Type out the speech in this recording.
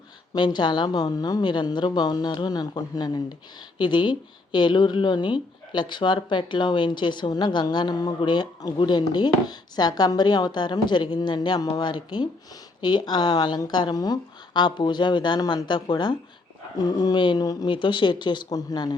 మేము చాలా బాగున్నాం, మీరందరూ బాగున్నారు అని అనుకుంటున్నానండి. ఇది ఏలూరులోని లక్ష్వారపేటలో వేంచేసి ఉన్న గంగానమ్మ గుడి అండి. శాకాంబరి అవతారం జరిగిందండి అమ్మవారికి. ఈ అలంకారము, ఆ పూజా విధానం అంతా కూడా నేను మీతో షేర్ చేసుకుంటున్నాను.